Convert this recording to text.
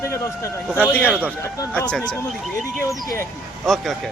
থেকে 10 টাকা। ওখান থেকে আরো 10 টাকা। আচ্ছা। এদিকে ওদিকে একই। ওকে ওকে।